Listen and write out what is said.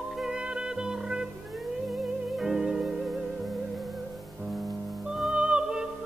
Quiere dormir.